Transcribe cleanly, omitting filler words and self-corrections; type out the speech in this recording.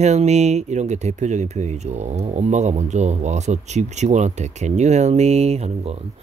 Help me? 이런 게 대표적인 표현이죠. 엄마가 먼저 와서 직원한테 Can you help me? 하는 건.